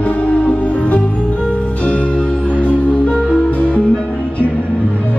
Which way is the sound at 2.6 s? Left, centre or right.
Left.